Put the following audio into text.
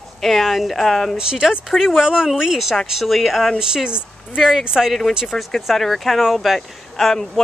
And she does pretty well on leash, actually. She's very excited when she first gets out of her kennel, but